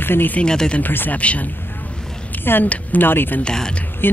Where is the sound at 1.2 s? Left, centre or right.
Left.